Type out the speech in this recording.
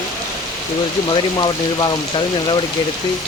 இதுகுறித்து மதுரை மாவட்ட நிர்வாகம் தகுந்த நடவடிக்கை எடுத்து.